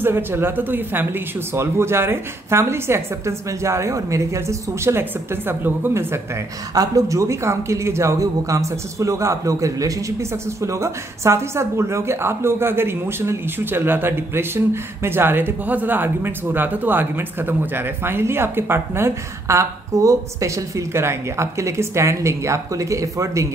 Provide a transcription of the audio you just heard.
अगर चल रहा था तो ये family issue solve हो जा रहे हैं, फैमिली से एक्सेप्टेंस मिल जा रहे हैं और मेरे ख्याल से सोशल एक्सेप्टेंस आप लोगों को मिल सकता है। आप लोग जो भी काम के लिए जाओगे वो काम सक्सेसफुल होगा, आप लोगों का रिलेशनशिप भी सक्सेसफुल होगा। साथ ही साथ बोल रहा हूँ कि आप लोगों का अगर इमोशनल इशू चल रहा था, डिप्रेशन में जा रहे थे, बहुत ज़्यादा आर्ग्यूमेंट्स हो रहा था, तो आर्ग्यूमेंट्स खत्म हो जा रहे हैं। फाइनली आपके पार्टनर आपको स्पेशल फील कराएंगे, आपके लेके स्टैंड लेंगे, आपको लेके एफर्ट देंगे।